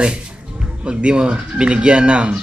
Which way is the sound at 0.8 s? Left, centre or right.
Right.